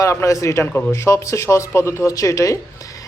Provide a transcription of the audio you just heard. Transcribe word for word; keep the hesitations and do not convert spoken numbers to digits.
আপনার কাছে রিটার্ন করবো। সবচেয়ে সহজ পদ্ধতি হচ্ছে এটাই।